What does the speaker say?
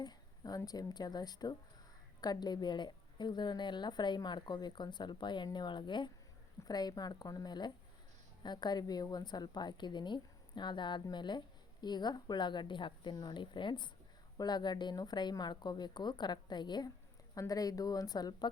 ಒಂದು ಚಮಚದಷ್ಟು ಕಡಲೆಬೇಳೆ. ಇದನ್ನೆಲ್ಲ ಫ್ರೈ ಮಾಡ್ಕೋಬೇಕು ಒಂದು ಸ್ವಲ್ಪ ಎಣ್ಣೆ ಒಳಗೆ. ಫ್ರೈ ಮಾಡ್ಕೊಂಡ್ಮೇಲೆ ಕರಿಬೇವು ಒಂದು ಸ್ವಲ್ಪ ಹಾಕಿದ್ದೀನಿ. ಅದಾದಮೇಲೆ ಈಗ ಉಳ್ಳಾಗಡ್ಡಿ ಹಾಕ್ತೀನಿ ನೋಡಿ ಫ್ರೆಂಡ್ಸ್. ಉಳ್ಳಾಗಡ್ಡಿನೂ ಫ್ರೈ ಮಾಡ್ಕೋಬೇಕು ಕರೆಕ್ಟಾಗಿ. ಅಂದರೆ ಇದು ಒಂದು ಸ್ವಲ್ಪ.